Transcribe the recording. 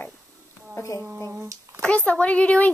Okay, thanks. Krista, what are you doing?